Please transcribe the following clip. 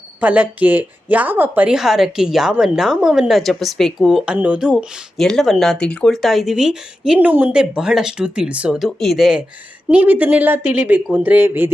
ಫಲಕ್ಕೆ, ಯಾವ ಪರಿಹಾರಕ್ಕೆ ಯಾವ ನಾಮವನ್ನು ಜಪಿಸಬೇಕು ಅನ್ನೋದು ಎಲ್ಲವನ್ನ ತಿಳ್ಕೊಳ್ತಾ ಇದ್ದೀವಿ. ಇನ್ನು ಮುಂದೆ ಬಹಳಷ್ಟು ತಿಳಿಸೋದು ಇದೆ. ನೀವು ಇದನ್ನೆಲ್ಲ ತಿಳಿಬೇಕು ಅಂದರೆ.